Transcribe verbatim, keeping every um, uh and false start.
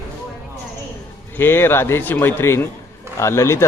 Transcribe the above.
हे राधेची मैत्रीण अ, ललिता.